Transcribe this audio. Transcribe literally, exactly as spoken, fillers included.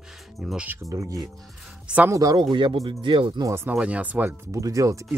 немножечко другие. Саму дорогу я буду делать, ну, основание асфальт буду делать из